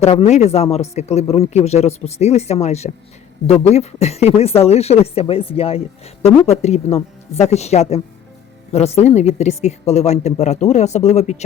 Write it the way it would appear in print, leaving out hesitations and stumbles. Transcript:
Травневі заморозки, коли бруньки вже розпустилися майже, добив, і ми залишилися без ягід. Тому потрібно захищати рослини від різких коливань температури, особливо під